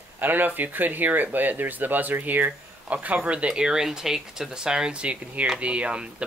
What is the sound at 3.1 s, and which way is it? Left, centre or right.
Speech, right.